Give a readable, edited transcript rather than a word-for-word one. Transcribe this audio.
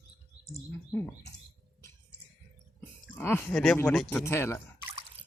เดี๋ยวบ่ได้กิน แท้ละ